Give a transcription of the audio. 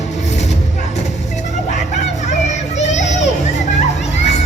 May mga bata!